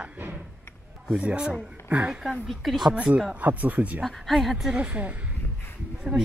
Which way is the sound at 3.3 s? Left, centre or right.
Right.